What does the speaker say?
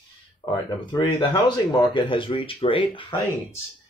All right, number three, the housing market has reached great heights.